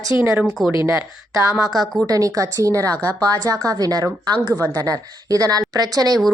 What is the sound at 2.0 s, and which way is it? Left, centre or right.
Speech, right.